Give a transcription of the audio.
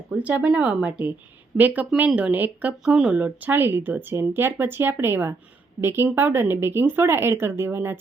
કુલચા બનાવવા માટે 2 કપ મેંદો અને 1 કપ ઘઉંનો લોટ છાળી લીધો છે અને ત્યાર પછી આપણે એમાં બેકિંગ પાવડર અને baking soda add કરી દેવાના.